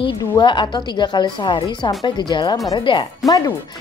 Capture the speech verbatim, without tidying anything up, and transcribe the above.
Dua atau tiga kali sehari sampai gejala mereda. Madu.